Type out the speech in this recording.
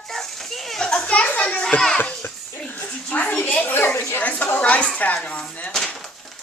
Of course. Did you see this? There's a price tag on this.